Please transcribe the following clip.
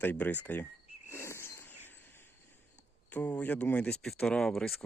Та й бризкаю. То я думаю, десь півтора.